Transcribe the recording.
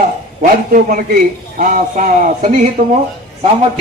వారితో మనకి సన్నిహితము సామర్థ్యం.